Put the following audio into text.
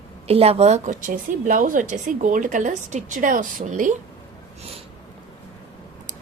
ఇలా వర్క్ వచ్చేసి, బ్లౌజ్ వచ్చేసి గోల్డ్ కలర్ స్టిచ్డే వస్తుంది.